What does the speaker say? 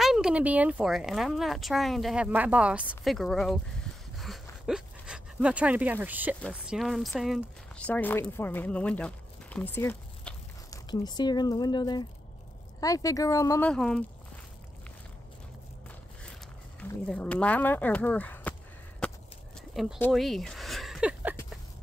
I'm gonna be in for it, and I'm not trying to have my boss, Figaro, I'm not trying to be on her shit list, you know what I'm saying? She's already waiting for me in the window. Can you see her? Can you see her in the window there? Hi, Figaro, mama home. I'm either her mama or her employee.